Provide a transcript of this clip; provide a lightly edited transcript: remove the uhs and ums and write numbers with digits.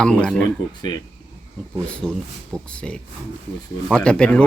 ำเหมือน ปู่ศูนย์ปลุกเสก หลวงปู่ศูนย์ปลุกเสก ปู่ศูนย์ อ๋อแต่เป็นรู